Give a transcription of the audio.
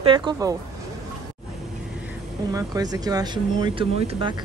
Perco o voo. Uma coisa que eu acho muito, muito bacana.